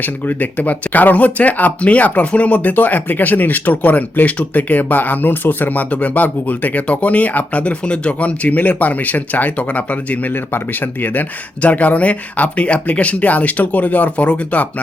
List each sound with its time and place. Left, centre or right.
0.0 s speech: left